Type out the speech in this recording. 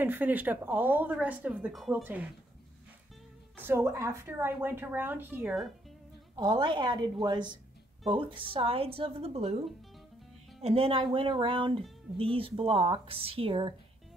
And finished up all the rest of the quilting. So after I went around here, all I added was both sides of the blue, and then I went around these blocks here.